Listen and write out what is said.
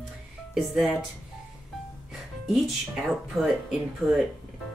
Is that each output, input,